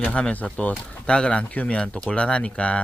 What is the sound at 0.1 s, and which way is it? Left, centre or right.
Speech, centre.